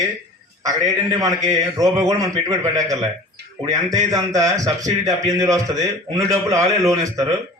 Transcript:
అక్కడ ఏంటంటే మనకి రూపాయి కూడా మనం పెట్టుబడి పెట్టక్కర్లే. ఇప్పుడు ఎంత అయితే అంత సబ్సిడీ 78,000 వస్తుంది, ఉన్న డబ్బులు వాళ్ళే లోన్ ఇస్తారు.